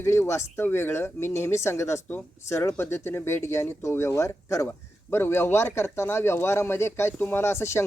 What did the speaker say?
वेगळी, वास्तव वेगळं. मी नेहमी सांगत असतो, सरळ पद्धतीने भेट घ्या आणि तो व्यवहार ठरवा. बरं, व्यवहार करताना व्यवहारामध्ये काय तुम्हाला असं शंका